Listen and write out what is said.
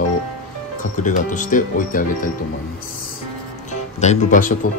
を隠れ家として置いてあげたいと思います。だいぶ場所取っ